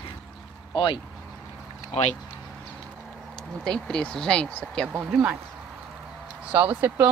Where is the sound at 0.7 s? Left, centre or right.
Left.